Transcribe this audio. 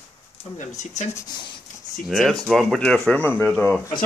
Komm, dann sitzen. Sitzen. Jetzt, wann muss ich ja filmen, wer da.